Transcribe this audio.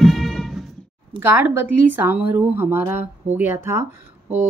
Guard बदली समारोह हमारा हो गया था। और।